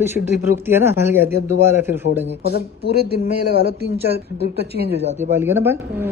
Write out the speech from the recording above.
सी drip रुकती है ना, पायल कहती है अब दोबारा फिर फोड़ेंगे। मतलब पूरे दिन में ये लगा लो 3-4 ड्रिप तो चेंज हो जाती है पायल के ना भाई।